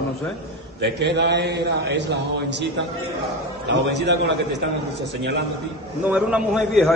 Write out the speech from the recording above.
No sé. ¿De qué edad es la jovencita? La jovencita con la que te están señalando a ti. No, era una mujer vieja.